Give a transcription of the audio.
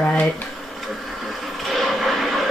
Right.